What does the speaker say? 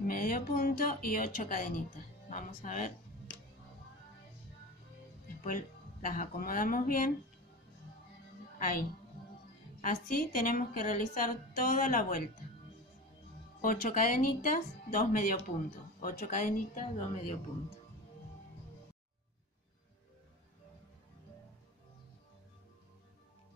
Medio punto y 8 cadenitas. Vamos a ver. Después las acomodamos bien. Ahí. Así tenemos que realizar toda la vuelta. 8 cadenitas, 2 medio punto. 8 cadenitas, 2 medio punto.